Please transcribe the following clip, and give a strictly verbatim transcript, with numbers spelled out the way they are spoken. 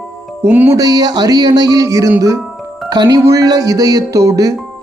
உம்முடைய அரியணையில் இருந்து கனிவுள்ள இதயத்தோடு.